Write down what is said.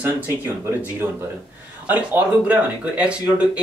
चाहिँ के हुनु पर्यो? 0 हुनु पर्यो। अनि अर्को कुरा भनेको x equal to.